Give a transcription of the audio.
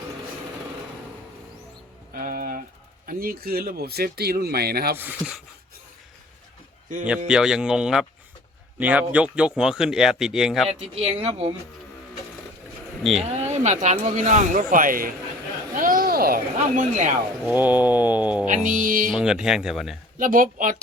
อันนี้คือระบบ safety รุ่นใหม่นะครับ เฮียเปียวยังงงครับ นี่ครับยกหัวขึ้นแอร์ติดเองครับ แอร์ติดเองครับผม นี่ เอ้ยมาทานว่าพี่น้องรถไฟเออล่างมึงแล้ว โอ้ อันนี้ มันเงินแห้งแถวบ้านเนี่ย ระบบออ